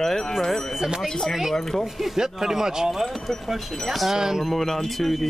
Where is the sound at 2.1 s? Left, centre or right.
Centre.